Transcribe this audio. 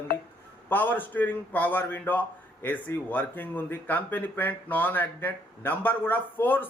ఉంది. Power steering, power window, AC working ఉంది. Company paint, non accident. Number కూడా 4.